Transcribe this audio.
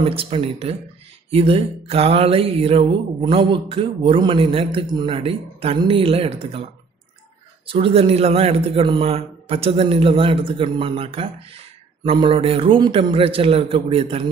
Mix பண்ணிவிட்டு இது காலை இரவு உணவுக்கு 1 மணி நேரத்துக்கு முன்னாடி தண்ணியில் எடுத்துக்கலாம். சுடு தண்ணியில் தான் எடுத்துக்கணுமா, பச்சை தண்ணியில் தான் எடுத்துக்கணுமானாக்கா நம்மளுடைய ரூம் டெம்பரேச்சரில் இருக்கக்கூடிய தண்ணி.